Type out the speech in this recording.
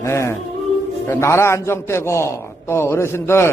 예. 나라 안정되고 또 어르신들.